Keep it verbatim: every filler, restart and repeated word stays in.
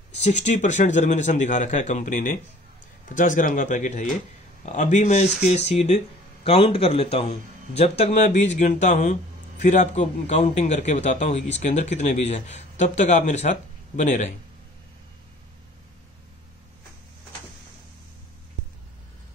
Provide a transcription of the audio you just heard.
साठ percent germination दिखा रखा है कंपनी ने। पचास ग्राम का पैकेट है ये। अभी मैं इसके सीड काउंट कर लेता हूँ। जब तक मैं बीज गिनता हूँ फिर आपको काउंटिंग करके बताता हूँ कि इसके अंदर कितने बीज हैं। तब तक आप मेरे साथ बने रहें।